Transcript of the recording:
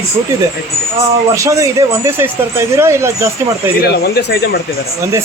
Foot ಇದೆ. ವರ್ಷನೂ ಇದೆ ಒಂದೇ ಸೈಜ್ ತರ್ತಾ ಇದ್ದೀರಾ, ಇಲ್ಲ ಜಾಸ್ತಿ ಮಾಡ್ತಾ ಇದ್ದೀರಾ? ಇಲ್ಲ, ಒಂದೇ ಸೈಜೇ ಮಾಡ್ತಿದ್ದಾರೆ. ಒಂದೇ.